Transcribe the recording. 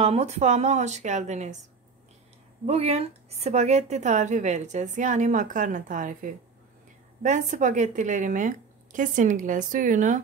Mutfağıma hoş geldiniz. Bugün spagetti tarifi vereceğiz. Yani makarna tarifi. Ben spagettilerimi kesinlikle suyunu